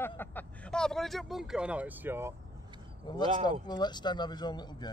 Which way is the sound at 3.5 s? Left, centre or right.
Centre.